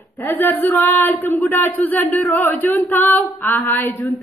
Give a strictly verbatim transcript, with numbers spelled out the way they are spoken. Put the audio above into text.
ተዘርዝሮ አያልቅም ጉዳችሁ ዘንድሮ ጁንታው አሃይ ጁንታ።